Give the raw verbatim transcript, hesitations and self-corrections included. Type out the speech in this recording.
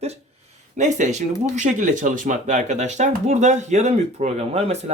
Neyse, şimdi bu bu şekilde çalışmakta arkadaşlar. Burada yarım yük programı var. Mesela.